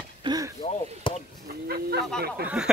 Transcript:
Yo,